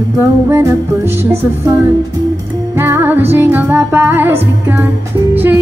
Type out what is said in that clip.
Blowing up bushels of fun. Now the jingle hop has begun.